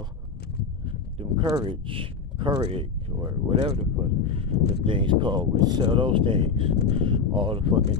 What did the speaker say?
Them Keurig, or whatever the fuck the things called, would sell those things all the fucking